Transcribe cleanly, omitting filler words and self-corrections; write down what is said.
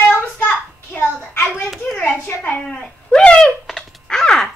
I almost got killed. I went to the red ship and I went, Woo! Ah!